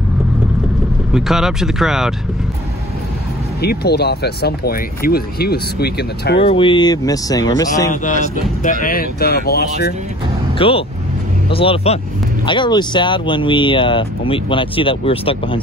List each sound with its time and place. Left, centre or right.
1.1 s speech: centre
3.6 s speech: left
6.4 s speech: centre
8.8 s speech: left
10.6 s speech: centre